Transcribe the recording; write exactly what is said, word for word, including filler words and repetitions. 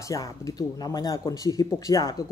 Begitu namanya kondisi hipoksia.